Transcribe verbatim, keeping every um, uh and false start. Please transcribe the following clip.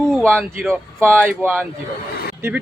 Two one zero five one zero.